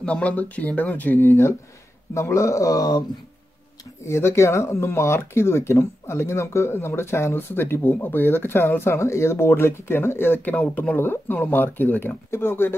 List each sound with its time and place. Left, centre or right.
0.0 s speech: centre; by 1.5 s left
2.1 s a man's voice: left
4.0 s speech: left